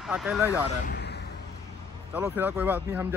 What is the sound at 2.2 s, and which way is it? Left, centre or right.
Speech, centre.